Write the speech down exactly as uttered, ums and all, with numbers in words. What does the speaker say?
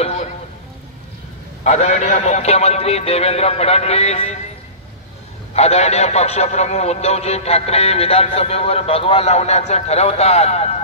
आदरणीय मुख्यमंत्री देवेंद्र फडणवीस, आदरणीय पक्षप्रमुख उद्धवजी ठाकरे विधानसभेवर भगवा लावण्याचं ठरवतात.